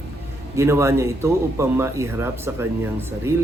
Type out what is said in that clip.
Ginawa niya ito upang maiharap sa kanyang sarili.